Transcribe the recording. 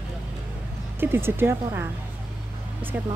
Iki dijeda apa ora? Wis ket mau.